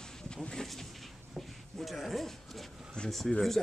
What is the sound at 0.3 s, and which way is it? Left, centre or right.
Vehicle, centre.